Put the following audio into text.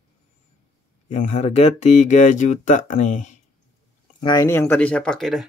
Yang harga 3 juta nih. Nah, ini yang tadi saya pakai dah.